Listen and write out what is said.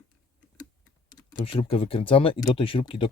Tą śrubkę wykręcamy i do tej śrubki.